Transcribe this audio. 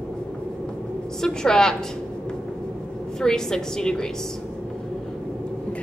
Subtract 360 degrees.